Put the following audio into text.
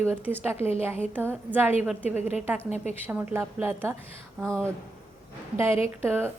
वरतीच टाकलेले आहे. तर जाळीवरती वगैरे टाकण्यापेक्षा म्हटलं आपलं आता डायरेक्ट.